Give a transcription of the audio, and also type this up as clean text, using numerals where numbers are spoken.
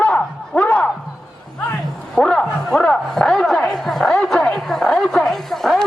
உர்ரா உர்ரா உர்ரா. Right side, right side, right side, right.